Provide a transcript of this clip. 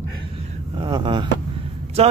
So.